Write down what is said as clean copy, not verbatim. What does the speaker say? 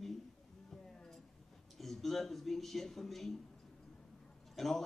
Me. His blood was being shed for me. And all